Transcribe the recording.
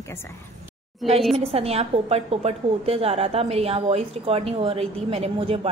कैसा है। गाइस मेरे साथ यहाँ पोपट पोपट होते जा रहा था, मेरे यहाँ वॉइस रिकॉर्डिंग हो रही थी, मुझे।